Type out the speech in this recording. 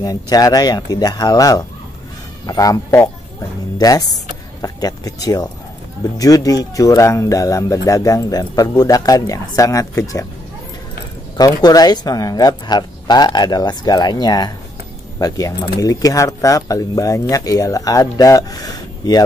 Dengan cara yang tidak halal, merampok, menindas rakyat kecil, berjudi, curang dalam berdagang, dan perbudakan yang sangat kejam. Kaum Quraisy menganggap harta adalah segalanya. Bagi yang memiliki harta paling banyak ialah